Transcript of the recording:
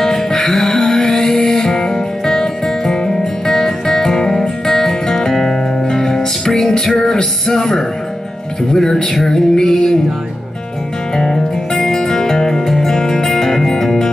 High. Spring turned to summer, but the winter turned mean.